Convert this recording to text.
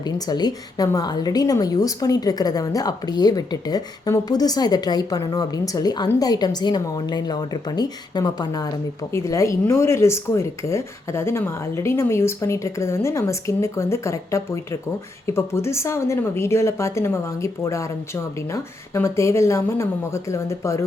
அப்படின்னு சொல்லி நம்ம ஆல்ரெடி நம்ம யூஸ் பண்ணிகிட்டு இருக்கிறத வந்து அப்படியே விட்டுட்டு நம்ம புதுசாக இதை ட்ரை பண்ணணும் அப்படின்னு சொல்லி அந்த ஐட்டம்ஸையும் நம்ம ஆன்லைனில் ஆர்டர் பண்ணி நம்ம பண்ண ஆரம்பிப்போம். இதில் இன்னொரு ரிஸ்க்கும் இருக்குது. அதாவது நம்ம ஆல்ரெடி நம்ம யூஸ் பண்ணிகிட்டு இருக்கிறது வந்து நம்ம ஸ்கின்னுக்கு வந்து கரெக்டாக போயிட்டுருக்கோம். இப்போ புதுசாக வந்து நம்ம வீடியோவில் பார்த்து நம்ம வாங்கி போட ஆரம்பித்தோம் அப்படின்னா நம்ம தேவையில்லாமல் நம்ம முகத்தில் வந்து பரு.